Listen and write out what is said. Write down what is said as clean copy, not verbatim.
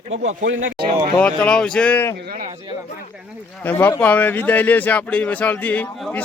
તો તળાવ છે ને બાપા હવે વિદાય લે છે આપણી વસાળથી.